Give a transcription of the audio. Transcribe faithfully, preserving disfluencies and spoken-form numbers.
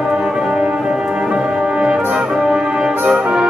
(no speech)